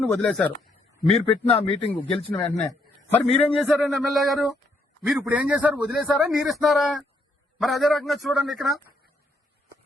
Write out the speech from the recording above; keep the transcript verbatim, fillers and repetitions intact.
వదిలేశారు మీరు పెట్టిన మీటింగ్ గెలిచిన వెంటనే. మరి మీరేం చేశారండి ఎమ్మెల్యే గారు? మీరు ఇప్పుడు ఏం చేశారు? వదిలేశారా, నీరిస్తున్నారా? మరి అదే రకంగా చూడండి ఇక్కడ.